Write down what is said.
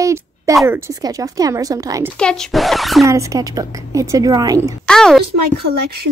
It's better to sketch off camera sometimes. Sketchbook. It's not a sketchbook. It's a drawing. Oh, just my collection.